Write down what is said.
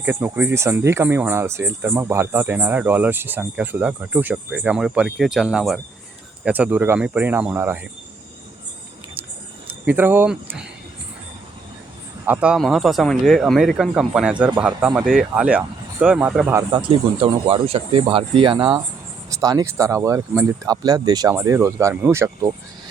नोकरीची संधी कमी होणार असेल तर मग भारतात येणाऱ्या डॉलर्सची संख्यासुद्धा घटू शकते. त्यामुळे परकीय चलनावर याचा दूरगामी परिणाम होणार आहे. मित्र हो, आता महत्त्वाचं म्हणजे अमेरिकन कंपन्या जर भारतामध्ये आल्या तर मात्र भारतातली गुंतवणूक वाढू शकते. भारतीयांना स्थानिक स्तरावर म्हणजे आपल्या देशामध्ये रोजगार मिळू शकतो.